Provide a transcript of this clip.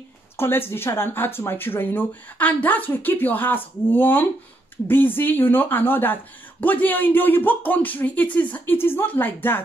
Collect the child and add to my children. And that will keep your house warm, busy, and all that. But in the Oyibo country, it is not like that.